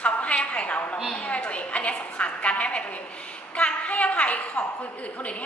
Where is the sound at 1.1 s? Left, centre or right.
Left.